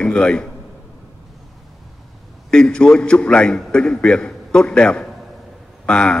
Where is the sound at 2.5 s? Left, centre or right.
Centre.